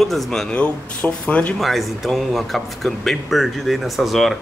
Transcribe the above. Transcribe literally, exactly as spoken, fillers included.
Todas, mano, eu sou fã demais, então eu acabo ficando bem perdido aí nessas horas.